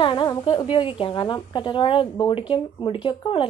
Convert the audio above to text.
നമുക്ക് ഉപയോഗിക്കാം. കാരണം കറ്റാർവാഴ ബോഡിക്കും മുടിക്കും ഒക്കെ വളരെ.